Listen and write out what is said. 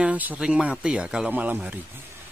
Sering mati ya kalau malam hari.